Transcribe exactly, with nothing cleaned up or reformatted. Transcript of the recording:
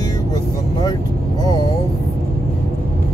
With the note of.